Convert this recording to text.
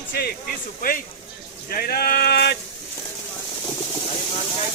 331 रुपये. जयराज.